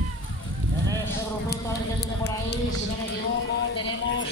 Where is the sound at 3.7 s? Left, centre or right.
Left.